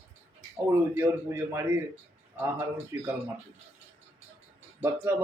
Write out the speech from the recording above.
ಅವರು ದೇವರ ಪೂಜೆ ಮಾಡಿ ಆಹಾರವನ್ನು ಸ್ವೀಕಾರ ಮಾಡ್ತಿದ್ರು. ಬರ್ತಾ.